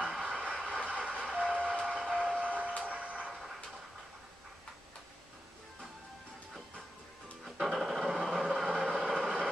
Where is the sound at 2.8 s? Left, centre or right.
Right.